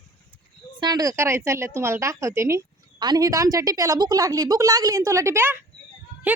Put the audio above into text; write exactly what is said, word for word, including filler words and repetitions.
सांडगं करायचं चाललंय, तुम्हाला दाखवते मी. आणि ही तर आमच्या टिप्याला भूक लागली, भूक लागली ना तुला टिप्या? हे.